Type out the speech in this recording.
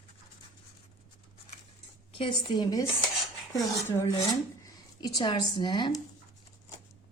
Kestiğimiz profiterollerin içerisine.